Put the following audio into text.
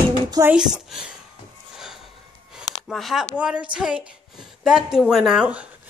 Replaced. My hot water tank, that thing went out.